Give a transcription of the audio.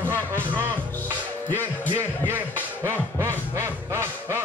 Yeah.